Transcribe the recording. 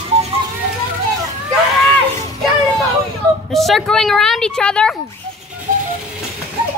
They're circling around each other.